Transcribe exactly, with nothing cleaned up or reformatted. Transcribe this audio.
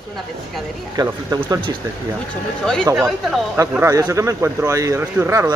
Una pescadería. Que lo, ¿te gustó el chiste, tía? Mucho, mucho. Hoy te, Está guapo. hoy te lo... Está currado. Yo sé que me encuentro ahí, estoy raro.